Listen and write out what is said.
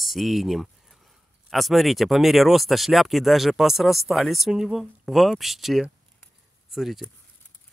Синим. А смотрите, по мере роста шляпки даже посрастались у него вообще. Смотрите.